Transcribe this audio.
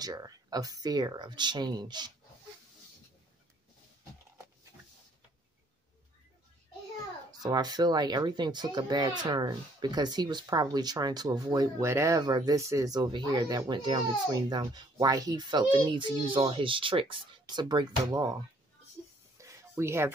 Of fear, of change. So I feel like everything took a bad turn because he was probably trying to avoid whatever this is over here that went down between them, why he felt the need to use all his tricks to break the law. We have